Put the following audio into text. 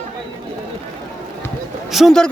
সুন্দর।